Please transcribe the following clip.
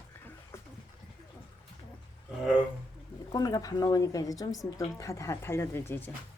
꼬미가 밥 먹으니까 이제 좀 있으면 또 다 달려들지 이제.